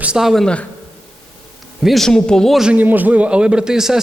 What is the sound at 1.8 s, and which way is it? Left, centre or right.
Speech, centre.